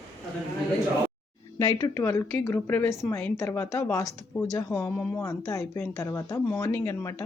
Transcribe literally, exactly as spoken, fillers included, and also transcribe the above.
Night ట్వెల్వ్కి గృహప్రవేశం అయిన తర్వాత వాస్తు పూజ, హోమము అంతా అయిపోయిన తర్వాత మార్నింగ్ అనమాట.